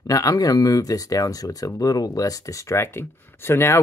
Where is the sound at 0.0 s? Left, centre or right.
Left.